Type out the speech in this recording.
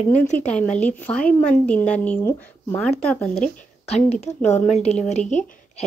Pregnancy ಟೈಮಲ್ಲಿ 5 ಮಂತಿಂದ ನೀವು ಮಾಡ್ತಾ ಬಂದರೆ ಖಂಡಿತ ನಾರ್ಮಲ್ ಡೆಲಿವರಿಗೆ.